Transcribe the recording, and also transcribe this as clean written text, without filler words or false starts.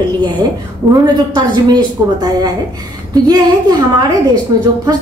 लिया है, उन्होंने तो तर्ज में इसको बताया है। तो ये है कि हमारे देश में जो फर्स्ट